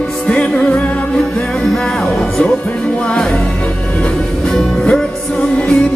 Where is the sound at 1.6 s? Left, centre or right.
Centre.